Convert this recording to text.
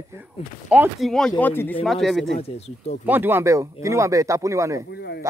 Wọ́n ti dismantle everything. Pond wà ń bẹ̀ o, kíní wà ń bẹ̀, tarpaulin wà ń bẹ̀.